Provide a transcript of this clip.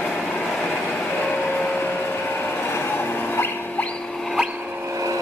(no speech)